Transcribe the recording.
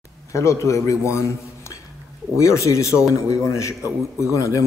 Hello to everyone. We are CitySoul, and we're gonna